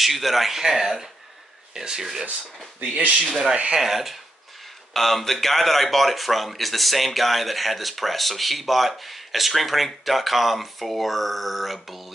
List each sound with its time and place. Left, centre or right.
0.0 s a man's voice: centre
2.8 s speech: right
3.7 s a man's voice: centre
4.9 s a man's voice: centre